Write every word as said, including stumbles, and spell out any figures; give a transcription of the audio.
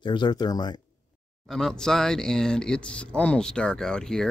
There's our thermite. I'm outside and it's almost dark out here.